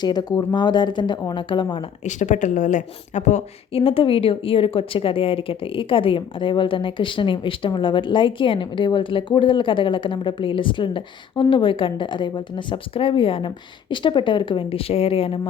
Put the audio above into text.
ചെയ്ത കൂർമാവതാരത്തിന്റെ ഓണക്കളമാണ്. ഇഷ്ടപ്പെട്ടല്ലോ അല്ലേ? അപ്പോൾ ഇന്നത്തെ വീഡിയോ ഈ ഒരു കൊച്ചു കഥയായിരിക്കട്ടെ. ഈ കഥയും അതേപോലെ തന്നെ കൃഷ്ണനെയും ഇഷ്ടമുള്ളവർ ലൈക്ക് ചെയ്യാനും ഇതേപോലത്തെ കൂടുതൽ കഥകളൊക്കെ നമ്മുടെ പ്ലേലിസ്റ്റിലുണ്ട്, ഒന്ന് പോയി കണ്ട് അതേപോലെ തന്നെ സബ്സ്ക്രൈബ് ചെയ്യാനും ഇഷ്ടപ്പെട്ടവർക്ക് വേണ്ടി ഷെയർ ചെയ്യാനും.